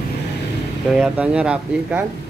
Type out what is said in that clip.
Kelihatannya rapi kan?